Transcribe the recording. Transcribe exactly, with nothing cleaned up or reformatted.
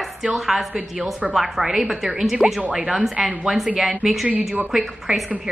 Still has good deals for Black Friday, but they're individual items. And once again, make sure you do a quick price comparison.